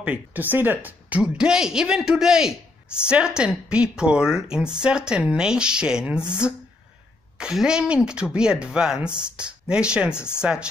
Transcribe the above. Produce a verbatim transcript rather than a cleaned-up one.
To see that today, even today, certain people in certain nations claiming to be advanced, nations such